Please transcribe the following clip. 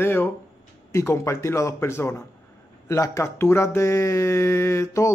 Y compartirlo a dos personas. Las capturas de todo.